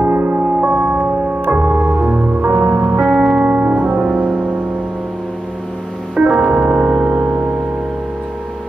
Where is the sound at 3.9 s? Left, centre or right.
Right.